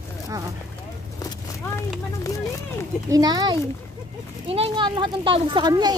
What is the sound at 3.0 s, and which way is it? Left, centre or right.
Speech, centre.